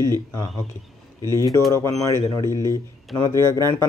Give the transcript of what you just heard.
ಇಲ್ಲಿ. ಹಾಂ, ಓಕೆ, ಇಲ್ಲಿ ಈ ಡೋರ್ ಓಪನ್ ಮಾಡಿದೆ ನೋಡಿ. ಇಲ್ಲಿ ನಮ್ಮ ಹತ್ರ ಈಗ ಗ್ರ್ಯಾಂಡ್.